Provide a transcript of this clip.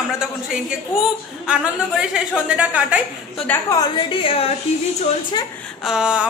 আমরা তখন সেদিনকে খুব আনন্দ করে সেই সন্ধ্যেটা কাটাই। তো দেখো অলরেডি টিভি চলছে।